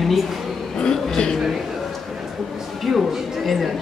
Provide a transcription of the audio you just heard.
Unique and pure energy.